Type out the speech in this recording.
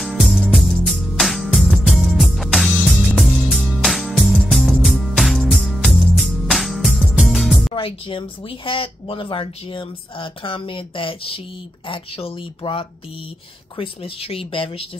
All right, gems, we had one of our gems comment that she actually brought the Christmas tree beverage.